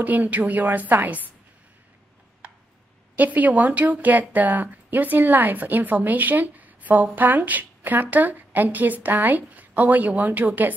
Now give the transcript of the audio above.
According to your size. If you want to get the using life information for punch, cutter, and T-style, or you want to get